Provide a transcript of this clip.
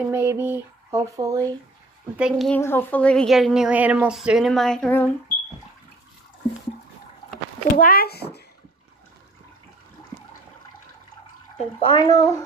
Maybe, hopefully. I'm thinking hopefully we get a new animal soon in my room. The last and final.